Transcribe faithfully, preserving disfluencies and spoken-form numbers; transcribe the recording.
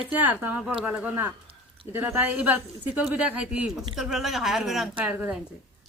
আর তো আমার বড় ভালো না এটা তাই এবার শীতল পিঠা খাইতে চিতল পিঠা লাগে হায়ার করে আনছে। ফায়ার করে আনছে।